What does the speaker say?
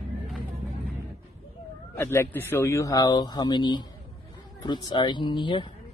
I'd like to show you how many fruits are in here.